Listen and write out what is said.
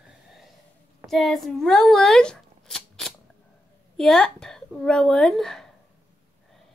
There's Rowan. Yep, Rowan.